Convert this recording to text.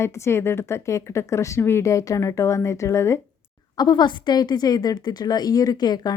ആയിട്ട് ചെയ്തെടുത്ത cake decoration video ആയിട്ടാണ് കേട്ടോ വന്നിട്ടുള്ളത്. അപ്പോൾ ഫസ്റ്റായിട്ട് ചെയ്തെടുത്തിട്ടുള്ള ഈ ഒരു കേക്കാണ്.